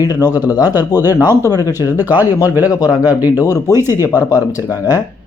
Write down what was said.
அப்படின்ற நோக்கத்தில் தான் தற்போது நாம் தமிழர் கட்சியிலிருந்து காளியம்மாள் விலக போறாங்க அப்படின்ற ஒரு பொய் செய்தியை பரப்ப ஆரம்பிச்சிருக்காங்க.